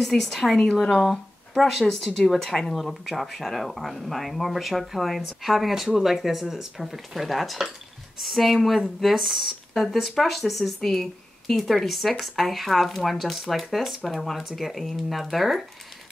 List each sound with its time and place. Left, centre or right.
0.0 s speech: centre